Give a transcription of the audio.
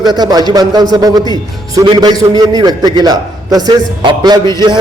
तथा माजी बांधकाम सभापती सुनीलभाई सोनी यांनी व्यक्त केला. तसेच आपला विजय हा